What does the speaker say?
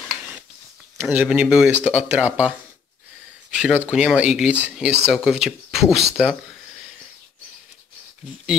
Żeby nie było, jest to atrapa. W środku nie ma iglic, jest całkowicie pusta. I